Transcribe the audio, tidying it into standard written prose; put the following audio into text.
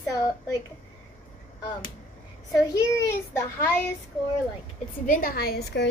So here is the highest score, like it's been the highest score.